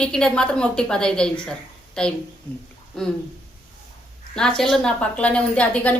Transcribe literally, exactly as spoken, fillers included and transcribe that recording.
పీకిండేది మాత్రం ఒకటి పదహైదు అయింది సార్ టైం. ఉమ్. నా చెల్లు నా పక్కలోనే ఉంది, అది కానీ.